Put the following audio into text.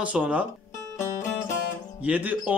Sonra 7, 10.